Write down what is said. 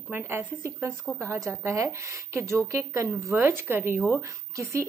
ऐसी सीक्वेंस को कहा जाता है कि जो कि कन्वर्ज कर रही हो किसी।